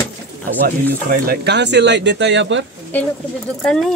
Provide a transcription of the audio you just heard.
What you try light? कहाँ से light देता है यहाँ पर? ये लोग को दुकान नहीं।